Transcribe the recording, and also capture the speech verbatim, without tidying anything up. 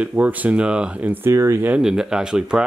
It works in, uh, in theory and in actually practice.